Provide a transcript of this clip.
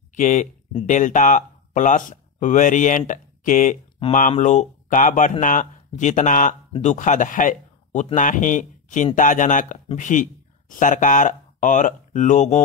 के delta plus variant के मामलों का बढ़ना जितना दुखद है, उतना ही चिंताजनक भी। सरकार और लोगों।